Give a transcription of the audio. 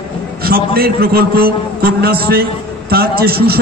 স্বপ্নের প্রকল্প কন্যাশ্রী, তার যে।